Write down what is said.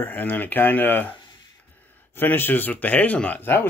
And then it kind of finishes with the hazelnut. That